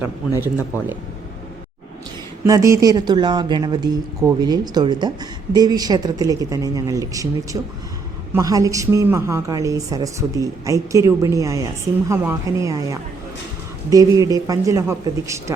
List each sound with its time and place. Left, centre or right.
2.4 s speech: centre